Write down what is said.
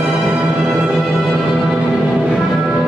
(no speech)